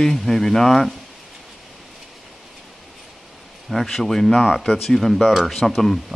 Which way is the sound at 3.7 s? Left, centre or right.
Centre.